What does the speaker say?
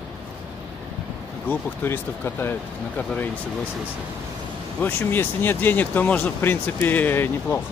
Глупых туристов катают, на которые я не согласился. В общем, если нет денег, то можно, в принципе, неплохо.